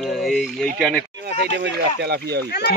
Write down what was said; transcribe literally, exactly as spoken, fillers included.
এই এইটা। তেলাপিয়া।